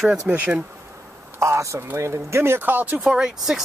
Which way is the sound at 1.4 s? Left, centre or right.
Right.